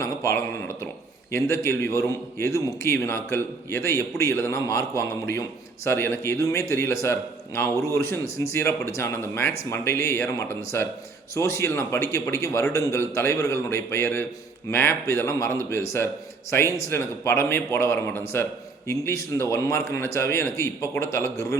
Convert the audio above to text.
நாங்கள் பாடங்களை நடத்துகிறோம். எந்த கேள்வி வரும், எது முக்கிய வினாக்கள், எதை எப்படி எழுதுனா மார்க் வாங்க முடியும்? சார் எனக்கு எதுவுமே தெரியல சார். நான் ஒரு வருஷம் சின்சியராக படித்தேன், ஆனால் அந்த மேக்ஸ் மண்டையிலே ஏற மாட்டேங்குது சார். சோசியல் நான் படிக்க படிக்க வருடங்கள், தலைவர்களுடைய பெயர், மேப் இதெல்லாம் மறந்து போயிரு சார். சயின்ஸில் எனக்கு படமே போட வர மாட்டேங்குது சார். இங்கிலீஷில் இந்த 1 மார்க் நினச்சாவே எனக்கு இப்போ கூட தலை கிர்ருன்னு.